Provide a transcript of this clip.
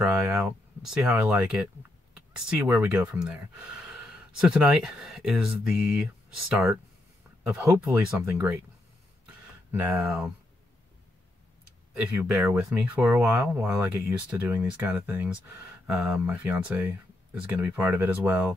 Try out, see how I like it, see where we go from there. So tonight is the start of hopefully something great. Now, if you bear with me for a while, while I get used to doing these kind of things, my fiance is going to be part of it as well.